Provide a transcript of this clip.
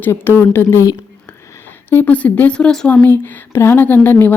చెప్తూ ఉంటుంది. రేపు సిద్ధేశ్వర స్వామి ప్రాణగండ.